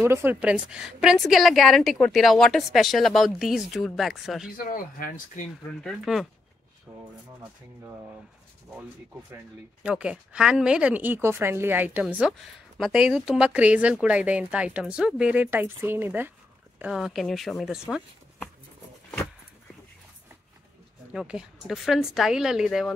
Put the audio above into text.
Beautiful prints. ಪ್ರಿಂಟ್ಸ್ಗೆಲ್ಲ guarantee ಕೊಡ್ತೀರಾ? What is special about these jute bag, sir? These are all hand screen printed. So nothing, all eco-friendly. Okay, hand made and eco friendly items. ಮತ್ತು ಇದು ತುಂಬ ಕ್ರೇಜಲ್ಲಿ ಕೂಡ ಇದೆ ಇಂಥ items. ಬೇರೆ types ಏನಿದೆ? Can you show me this one? Okay, different ಸ್ಟೈಲಲ್ಲಿದೆ.